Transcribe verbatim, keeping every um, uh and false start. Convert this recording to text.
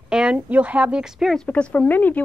And you'll have the experience, because for many of you,